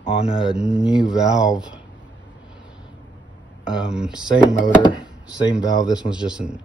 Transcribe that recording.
On a new valve, same motor, same valve. This one's just an